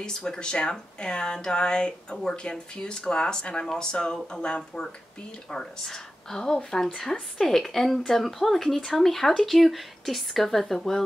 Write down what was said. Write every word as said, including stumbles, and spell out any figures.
Wickersham, and I work in fused glass, and I'm also a lampwork bead artist. Oh, fantastic. And um, Paula, can you tell me, how did you discover the world